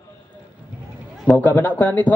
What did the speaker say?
ᱢᱚᱣᱠᱟ ᱵᱮᱱᱟᱜ ᱠᱟᱱᱟ ᱱᱤᱛ ᱦᱚᱸ᱾